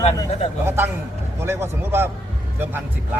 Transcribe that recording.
เราก็ตั้งตัวเลขว่าสมมุติว่าเดิมพัน10 ล้าน